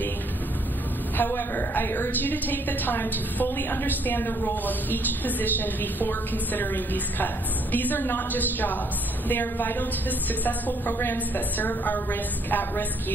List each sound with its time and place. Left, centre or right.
1.1 s a woman's voice: left